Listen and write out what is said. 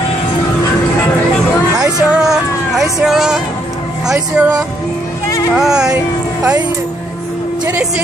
Hi, Sarah. Hi, Sarah. Hi, Sarah. Hi. Hi. Genesis.